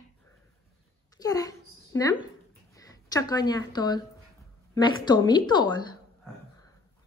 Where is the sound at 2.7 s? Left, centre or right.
Centre.